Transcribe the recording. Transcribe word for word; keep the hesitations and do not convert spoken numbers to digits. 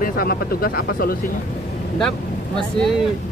Sama petugas apa solusinya? Enggak, masih.